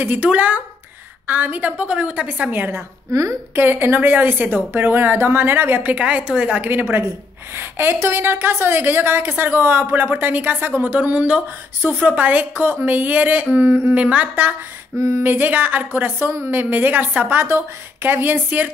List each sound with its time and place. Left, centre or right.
0.0 s speech: right
3.1 s a woman's voice: right
3.5 s a woman's voice: right
6.7 s a woman's voice: right
11.8 s a woman's voice: right
12.1 s speech: right
13.9 s speech: right
15.0 s a sound: right
15.2 s a woman's voice: right
16.2 s a sound: right
16.4 s a woman's voice: right